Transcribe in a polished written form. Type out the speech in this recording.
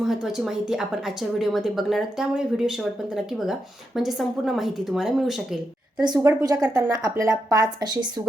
महत्त्वाची माहिती आपण आजच्या व्हिडिओमध्ये बघणार आहोत, त्यामुळे व्हिडिओ शेवटपर्यंत नक्की बघा, म्हणजे संपूर्ण माहिती तुम्हाला मिळू शकेल. तर सुगड पूजा करताना आपल्याला 5 अशी सुगड